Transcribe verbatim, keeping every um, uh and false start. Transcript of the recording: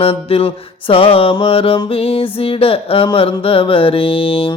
சாமரம் வீசிட அமர்ந்தவரே.